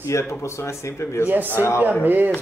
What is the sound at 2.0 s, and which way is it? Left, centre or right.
Speech, right.